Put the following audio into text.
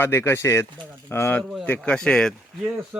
ते कसे आहेत, ते कसे आहेत. हे.